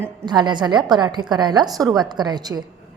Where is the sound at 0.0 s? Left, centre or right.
Centre.